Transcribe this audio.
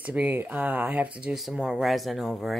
To be, I have to do some more resin over